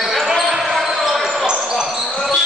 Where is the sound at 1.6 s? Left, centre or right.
Centre.